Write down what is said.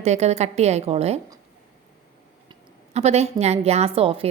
അത് കട്ടിയായിക്കോളുവേ. അപ്പോൾ ദേ ഞാൻ ഗ്യാസ് ഓഫ്.